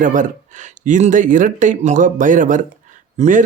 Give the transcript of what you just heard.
இந்த இரட்டை முக பைரவர்.